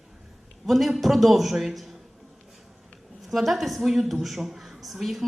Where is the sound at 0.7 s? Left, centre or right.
Centre.